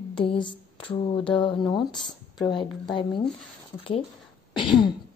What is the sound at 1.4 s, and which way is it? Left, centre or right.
Speech, centre.